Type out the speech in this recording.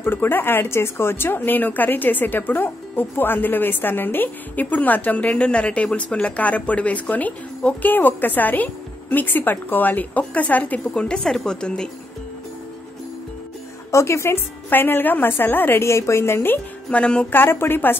ఇప్పుడు కూడా యాడ్ చేసుకోవచ్చు. నేను కర్రీ చేసేటప్పుడు ఉప్పు అందులో వేస్తానండి. ఇప్పుడు మాత్రం 2.5 టేబుల్ స్పూన్ల కారపొడి వేసుకొని ఒకే ఒక్కసారి మిక్సీ పట్టుకోవాలి. ఒక్కసారి తిప్పుకుంటే సరిపోతుంది. ఓకే ఫ్రెండ్స్, ఫైనల్గా మసాలా రెడీ అయిపోయిందండి. మనము కారపొడి పసుపు